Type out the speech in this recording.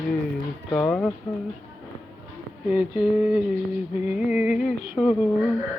তার এ যে বিশ্ব।